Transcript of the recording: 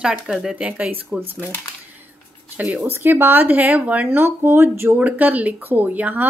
Start कर देते हैं कई स्कूल्स में। चलिए उसके बाद है वर्णों को जोड़कर लिखो। यहाँ।